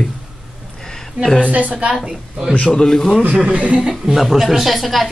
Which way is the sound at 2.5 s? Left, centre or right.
Left.